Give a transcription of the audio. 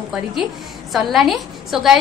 କରିକି ସରିଲାଣି। ସୋ।